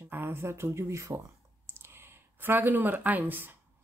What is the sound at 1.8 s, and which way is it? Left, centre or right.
Speech, right.